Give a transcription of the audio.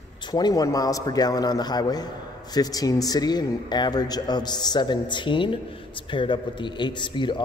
21 miles per gallon on the highway, 15 city, and an average of 17. It's paired up with the 8-speed